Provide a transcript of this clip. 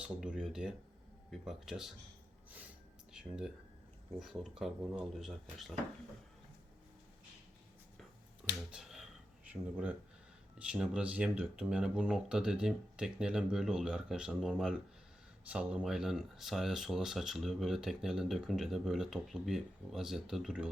Nasıl duruyor diye bir bakacağız. Şimdi bu florokarbonu alıyoruz arkadaşlar. Evet. Şimdi buraya içine biraz yem döktüm. Yani bu nokta dediğim tekneyle böyle oluyor arkadaşlar. Normal sallamayla sağa sola saçılıyor. Böyle tekneyle dökünce de böyle toplu bir vaziyette duruyor.